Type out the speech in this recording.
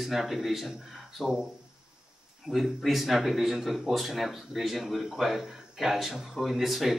Presynaptic region. So with presynaptic region to the postsynaptic region, we require calcium. So in this way,